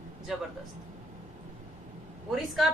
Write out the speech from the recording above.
जबरदस्त। और इसका।